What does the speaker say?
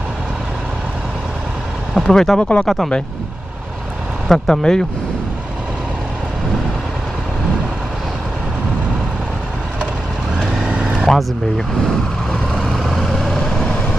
Aproveitar, vou colocar também. O tanque tá meio. Quase meio.